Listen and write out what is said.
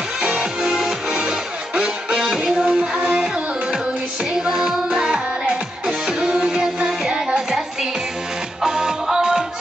君のないルールに縛られ、続けたけが Justice。